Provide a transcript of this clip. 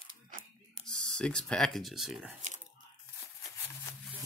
6 packages here.